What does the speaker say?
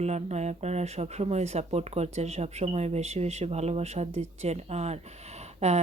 নয়, আপনারা সবসময় সাপোর্ট করছেন, সবসময় বেশি বেশি ভালোবাসা দিচ্ছেন। আর